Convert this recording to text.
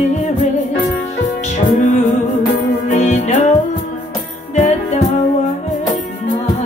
Spirit, truly know that thou art.